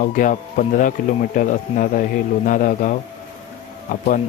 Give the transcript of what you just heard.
अवघ्या 15 किलोमीटर असणारं हे लोणारा गाव. आपण.